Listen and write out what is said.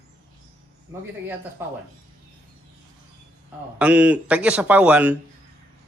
Mao kita giatas pawan. Oh. Ang tag-iya sa pawan.